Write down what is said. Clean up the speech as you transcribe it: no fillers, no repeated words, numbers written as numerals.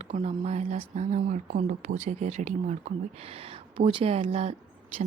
ಅಮ್ಮ ಎಲ್ಲ ಸ್ನಾನ ಮಾಡಿಕೊಂಡು ಪೂಜೆಗೆ ರೆಡಿ ಮಾಡ್ಕೊಂಡ್ವಿ. ಪೂಜೆ ಎಲ್ಲ.